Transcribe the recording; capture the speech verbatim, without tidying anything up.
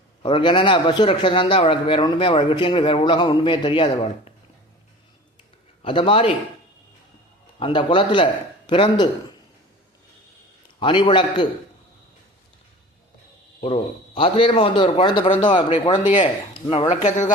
அவளுக்கு என்னென்னா பசு ரட்சணம் தான் அவளுக்கு, வேறு ஒன்றுமே அவள் விஷயங்கள் வேறு உலகம் ஒன்றுமே தெரியாது அவளுக்கு. அதை மாதிரி அந்த குலத்தில் பிறந்து அணிவிளக்கு ஒரு ஆத்திரியமாக வந்து ஒரு குழந்தை பிறந்தோம், அப்படி குழந்தைய நம்ம விளக்கத்துக்காக.